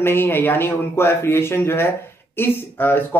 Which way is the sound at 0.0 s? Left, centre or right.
Left.